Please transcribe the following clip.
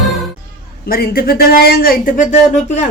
మరి ఇంత పెద్ద గాయంగా, ఇంత పెద్ద నొప్పిగా.